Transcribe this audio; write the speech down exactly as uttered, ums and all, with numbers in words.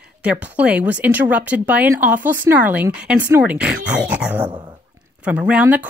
Their play was interrupted by an awful snarling and snorting from around the